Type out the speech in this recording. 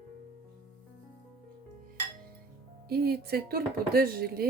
І цей торт буде желе.